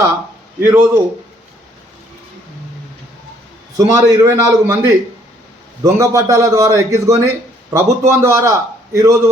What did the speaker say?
ఈరోజు సుమారు 24 మంది దొంగ పట్టాల ద్వారా ఎక్కించుకొని ప్రభుత్వం ద్వారా ఈరోజు.